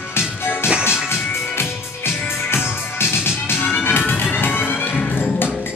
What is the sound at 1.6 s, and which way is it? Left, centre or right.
Music, left.